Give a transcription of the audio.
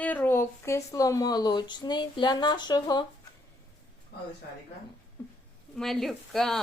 Сирок кисломолочний для нашого Малышарика. Малюка.